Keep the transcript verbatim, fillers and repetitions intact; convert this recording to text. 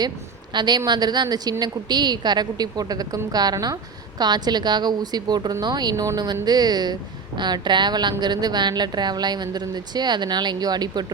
அதே மாதிரி தான் அந்த சின்ன குட்டி கரைக்குட்டி போட்டதுக்கும் காரணம் காய்ச்சலுக்காக ஊசி போட்டிருந்தோம். இன்னொன்று வந்து ட்ராவல் அங்கேருந்து வேனில் ட்ராவலாகி வந்துருந்துச்சு, அதனால் எங்கேயோ அடிபட்டு.